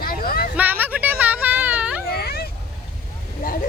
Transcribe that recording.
मामा कुठे मामा?